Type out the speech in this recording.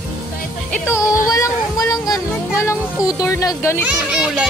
Ito, oh, walang two-door na ganitong kulay.